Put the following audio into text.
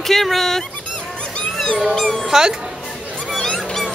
Camera. Hug.